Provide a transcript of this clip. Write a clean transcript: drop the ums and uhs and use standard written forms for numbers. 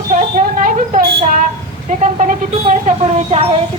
विश्वास ठेवून नाही गुंतवायचा. ते कंपनी किती पैशापूर्वीची आहे.